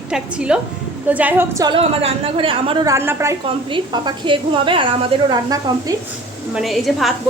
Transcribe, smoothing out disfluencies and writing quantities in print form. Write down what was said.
ঠিকঠাক ছিল। তো যাই হোক, চলো আমার রান্নাঘরে আমারও রান্না প্রায় কমপ্লিট, পাপা খেয়ে ঘুমাবে আর আমাদেরও রান্না কমপ্লিট। মানে এই যে ভাত।